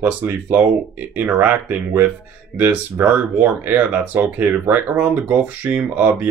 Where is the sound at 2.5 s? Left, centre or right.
Right.